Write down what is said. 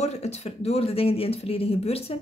Door de dingen die in het verleden gebeurd zijn.